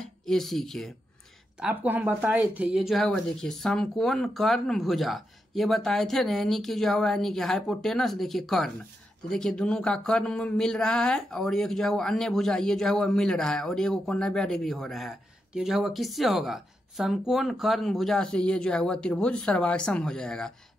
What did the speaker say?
AC के। तो आपको हम बताए थे ये जो है वह देखिए समकोण कर्ण भुजा ये बताए थे ना, यानी कि जो है वह यानी कि हाइपोटेनस देखिए कर्ण, तो देखिए दोनों का कर्ण मिल रहा है और एक जो है वो अन्य भुजा ये जो है वह मिल रहा है और एक को 90 डिग्री हो रहा है। तो ये जो है वह किससे होगा, समकोण कर्ण भुजा से ये जो है वह त्रिभुज सर्वांगसम हो जाएगा।